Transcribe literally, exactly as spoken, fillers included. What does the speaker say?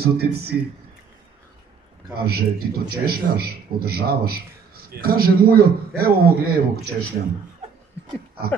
Su ti psi. Kaže, ti to češljaš, održavaš? Kaže Mujo, evo ovog lijevog češljam. A